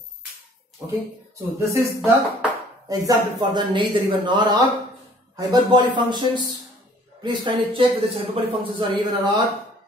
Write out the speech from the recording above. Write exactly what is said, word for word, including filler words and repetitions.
Okay, so this is the example for the neither even nor odd hyperbolic functions. Please kindly check whether hyperbolic functions are even or odd.